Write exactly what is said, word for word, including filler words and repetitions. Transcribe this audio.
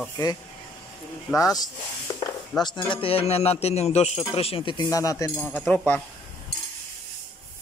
Okay. Last. Last na natin, natin yung dos o tres yung titingnan natin mga katropa.